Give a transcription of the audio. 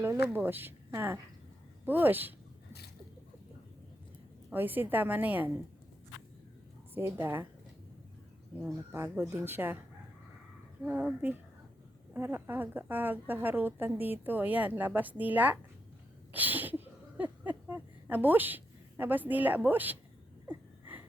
Lolo Bush. Ha? Bush. Oy, Sid, tama na yan. Sid, ah. Yun, napagod din siya. Grabe. Ara aga-aga harutan dito. Ayan, labas dila. Ah, Bush? Labas dila, Bush.